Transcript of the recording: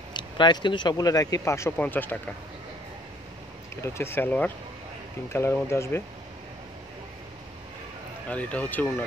Price কিন্তু সবগুলো রাখি 550 টাকা। এটা হচ্ছে সালোয়ার, পিঙ্ক কালারের মধ্যে আসবে। আর এটা হচ্ছে ওড়না।